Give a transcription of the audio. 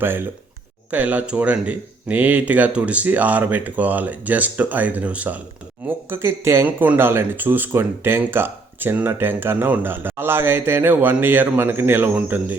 ముక్క ఇలా చూడండి, నీట్గా తుడిసి ఆరబెట్టుకోవాలి. జస్ట్ 5 నిమిషాలు. ముక్కకి టెంక ఉండాలండి, చూసుకోండి, టెంక చిన్న టెంక అన్న ఉండాలి. అలాగైతేనే 1 ఇయర్ మనకి నిలవ ఉంటుంది.